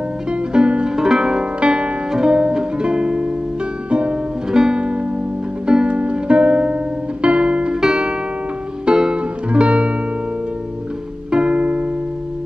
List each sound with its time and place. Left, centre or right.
0.3 s music: right
0.9 s music: centre
1.4 s music: right
4.5 s music: centre
4.7 s music: right
11.3 s music: right